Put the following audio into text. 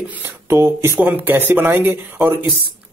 तो इसको हम कैसे बनाएंगे और इस